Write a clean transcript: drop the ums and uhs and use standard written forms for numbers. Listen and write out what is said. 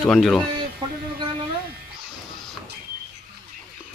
10।